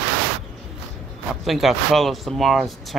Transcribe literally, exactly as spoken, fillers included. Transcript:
I think our colors tomorrow is tan.